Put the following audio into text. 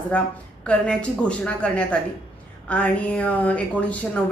साजरा करण्याची घोषणा करण्यात आली आणि 1999.